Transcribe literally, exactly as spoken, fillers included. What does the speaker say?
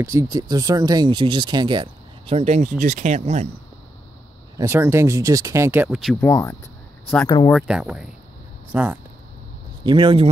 There's certain things you just can't get. Certain things you just can't win. And certain things you just can't get what you want. It's not gonna work that way. It's not. Even though you